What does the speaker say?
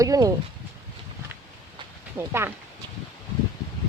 อยู่นี่ นี่จ้ะ